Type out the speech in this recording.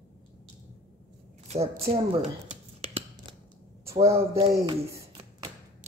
September, 12 days.